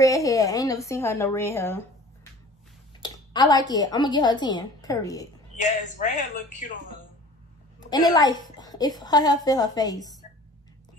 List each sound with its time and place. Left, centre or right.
0.0 s a child's voice: centre
3.0 s a woman's voice: centre
5.6 s speech: centre
7.9 s a child's voice: centre